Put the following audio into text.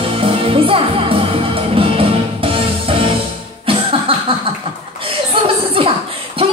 等一下，是不是这样？听。